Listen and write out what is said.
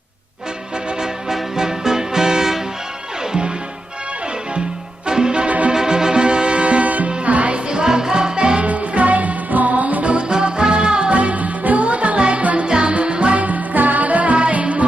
ทายสิว่าข้าเป็นใคร มองดูตัวข้าไว้ หนูทั้งหลายควรจำไว้ข้าโดราเอม